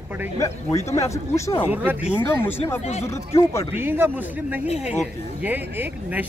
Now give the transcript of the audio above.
पड़ेगी। मैं वही तो मैं आपसे पूछ रहा हूँ कि बीइंग अ मुस्लिम आपको जरूरत क्यों पड़ रही है? बीइंग अ मुस्लिम नहीं है ये एक।